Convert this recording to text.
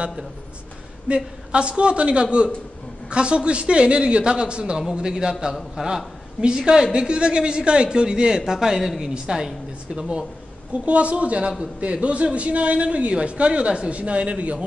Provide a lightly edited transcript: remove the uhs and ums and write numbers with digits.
なってるわけです。で、あそこはとにかく加速してエネルギーを高くするのが目的だったから、短い、できるだけ短い距離で高いエネルギーにしたいんですけども、ここはそうじゃなくって、どうせ失うエネルギーは、光を出して失うエネルギーは。